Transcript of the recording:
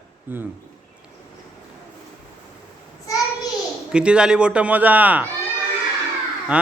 किती झाली बोटं मोजा.